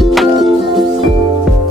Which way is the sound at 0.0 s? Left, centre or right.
Centre.